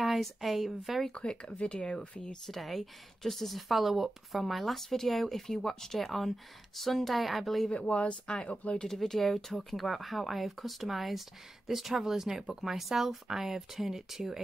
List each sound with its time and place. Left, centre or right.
0.0 s speech: centre
1.1 s speech: left
2.4 s speech: centre
7.7 s speech: left
8.8 s speech: centre